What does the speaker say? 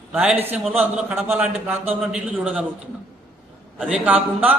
రాయలసీమలో, అందులో కడప లాంటి ప్రాంతంలో నీళ్లు చూడగలుగుతున్నాం. అదే కాకుండా.